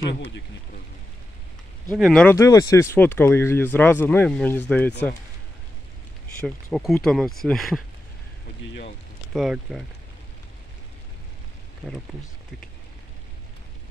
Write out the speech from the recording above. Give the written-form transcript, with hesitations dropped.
Годик не прожил. Взагалі, народилася і сфоткали її зразу, ну, і мені здається, що окутано ці. Одеялко. Так. Карапузик такий.